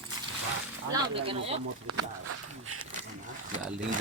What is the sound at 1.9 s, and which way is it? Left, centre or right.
Speech, right.